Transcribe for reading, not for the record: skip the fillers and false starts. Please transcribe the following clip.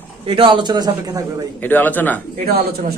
এটা আলোচনা সাপেক্ষে থাকবে ভাই। এটা আলোচনা। এটা আলোচনা।